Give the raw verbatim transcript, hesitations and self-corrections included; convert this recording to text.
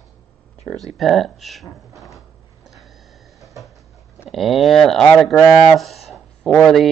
Jersey patch. And autograph for the